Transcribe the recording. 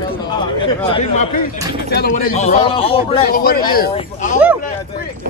Speak my piece. Tell them what they need to sign up for. Black What it is. All black brick.